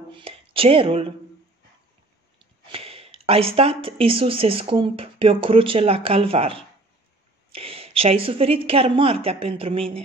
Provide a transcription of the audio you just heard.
Cerul. Ai stat, Iisuse scump, pe o cruce la Calvar și ai suferit chiar moartea pentru mine.